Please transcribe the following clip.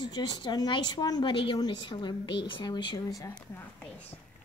Just a nice one, but a Jonas Hiller base. I wish it was a not base.